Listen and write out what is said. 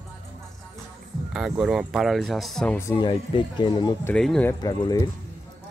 Agora uma paralisaçãozinha aí pequena no treino, né, para goleiro.